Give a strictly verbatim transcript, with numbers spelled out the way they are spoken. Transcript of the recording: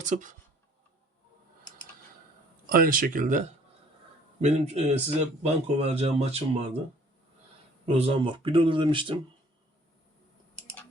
Atıp aynı şekilde benim e, size banko vereceğim maçım vardı. Rosenborg bir olur demiştim.